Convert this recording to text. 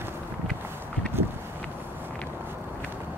(no speech)